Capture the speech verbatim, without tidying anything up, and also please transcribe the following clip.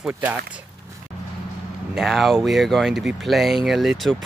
With that. Now we are going to be playing a little.